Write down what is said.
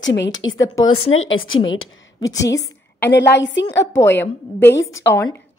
Estimate is the personal estimate, which is analyzing a poem based on